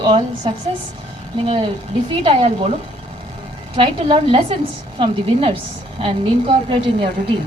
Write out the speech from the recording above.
All success. നിങ്ങൾ defeat ആയാൽ പോലും try to learn lessons from the winners and incorporate in your routine.